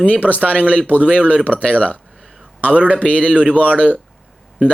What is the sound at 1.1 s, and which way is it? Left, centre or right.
Speech, right.